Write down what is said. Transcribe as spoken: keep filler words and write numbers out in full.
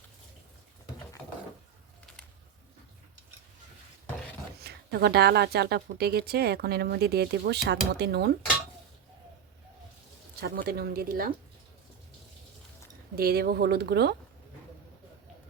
দেখো ডাল আর চালটা ফুটে গেছে। এখন এর মধ্যে দিয়ে দেবো স্বাদ মতো নুন। স্বাদ মতো নুন দিয়ে দিলাম। দিয়ে দেবো হলুদ গুঁড়ো।